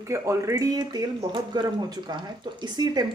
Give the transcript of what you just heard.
क्योंकि ऑलरेडी ये तेल बहुत गर्म हो चुका है, तो इसी।